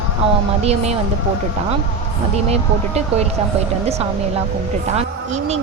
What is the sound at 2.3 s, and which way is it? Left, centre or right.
Speech, right.